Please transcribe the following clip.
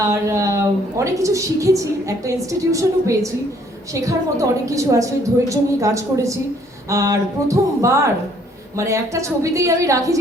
আর অনেক কিছু শিখেছি, একটা ইনস্টিটিউশনও পেয়েছি, শেখার মতো অনেক কিছু আছে, ধৈর্য নিয়ে কাজ করেছি। আর প্রথমবার মানে একটা ছবিতেই আমি রাখি।